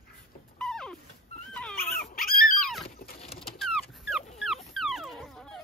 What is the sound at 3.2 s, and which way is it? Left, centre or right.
Dog, centre.